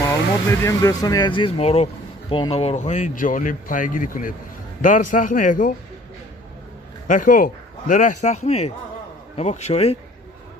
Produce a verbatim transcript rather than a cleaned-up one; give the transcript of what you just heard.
Маълумот медиҳем, дӯстони азиз, моро бо наворҳои ҷолиб пайгирӣ кунед. Дар сахме, ако? Ако, дараш сахме? Наба кушоед.